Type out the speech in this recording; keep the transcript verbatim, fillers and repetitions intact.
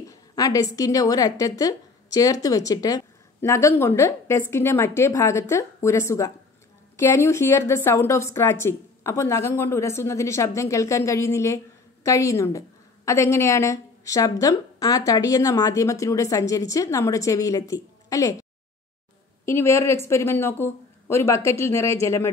ആ ഡെസ്കിന്റെ ഒരറ്റത്ത് ചേർത്ത് വെച്ചിട്ട് നഖം കൊണ്ട് ഡെസ്കിന്റെ മറ്റേ ഭാഗത്ത് ഉരസുക. Can you hear the sound of scratching? അപ്പോൾ നഖം കൊണ്ട് ഉരസുന്നതിന്റെ ശബ്ദം കേൾക്കാൻ കഴിയുന്നില്ലേ? കഴിയുന്നുണ്ട്. അതെങ്ങനെയാണ്? ശബ്ദം ആ തടിയെന്ന മാധ്യമത്തിലൂടെ സഞ്ചരിച്ച് നമ്മുടെ ചെവിയിലെത്തി, അല്ലേ? ഇനി വേറൊരു എക്സ്പെരിമെന്റ് നോക്കൂ. ഒരു ബക്കറ്റിൽ നിറയെ ജലമെടുക്കുക.